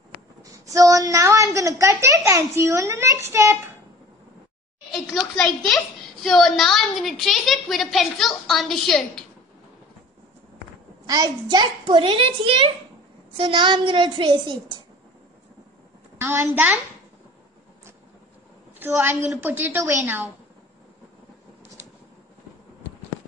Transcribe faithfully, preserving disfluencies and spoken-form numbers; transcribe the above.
So now I'm gonna cut it and see you in the next step. It looks like this. So now I'm gonna trace it with a pencil on the shirt. I just put it here. So now I'm gonna trace it. Now I'm done. So I'm gonna put it away now.